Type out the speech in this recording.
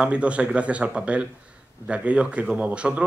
Ámbitos es gracias al papel de aquellos que, como vosotros,